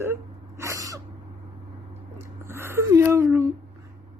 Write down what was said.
Yavrum.